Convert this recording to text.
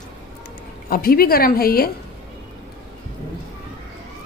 अभी भी गर्म है ये।